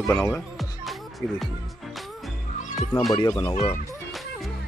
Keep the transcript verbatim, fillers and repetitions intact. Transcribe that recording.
बना हुआ है। ये देखिए कितना बढ़िया बना हुआ है।